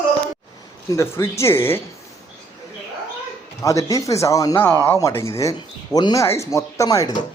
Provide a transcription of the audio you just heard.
இந்த ஃப்ரிட்ஜு அது டீஃப்ரீஸ் ஆகும்னா ஆக மாட்டேங்குது. ஒன்று ஐஸ் மொத்தமாக ஆகிடுது.